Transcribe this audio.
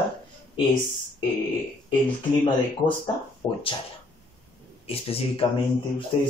Es el clima de costa o chala. Específicamente, ustedes.